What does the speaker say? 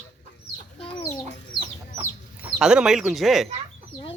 அது என்ன மயில் குஞ்சு?